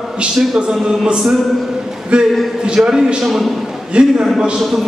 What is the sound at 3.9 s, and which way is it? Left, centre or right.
Speech, right.